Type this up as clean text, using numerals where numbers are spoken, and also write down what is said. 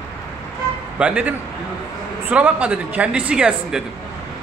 Ben dedim kusura bakma dedim, kendisi gelsin dedim.